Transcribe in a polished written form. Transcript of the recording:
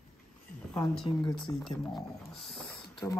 パンチングついてます。